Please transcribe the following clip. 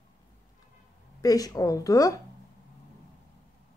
5 oldu.